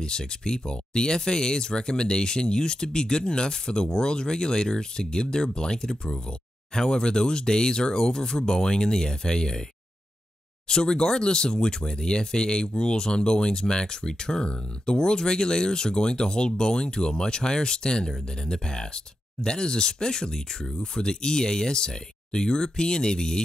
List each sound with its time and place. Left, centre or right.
0.0 s speech: centre
10.7 s speech: centre